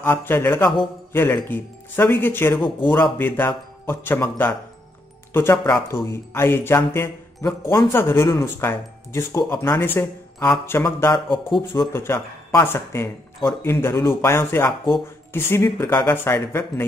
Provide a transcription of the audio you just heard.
आप चाहे लड़का हो या लड़की, सभी के चेहरे को गोरा, बेदाग और चमकदार त्वचा प्राप्त होगी। आइए जानते हैं वह कौन सा घरेलू नुस्खा है जिसको अपनाने से आप चमकदार और खूबसूरत त्वचा पा सकते हैं और इन घरेलू उपायों से आपको किसी भी प्रकार का साइड इफेक्ट नहीं।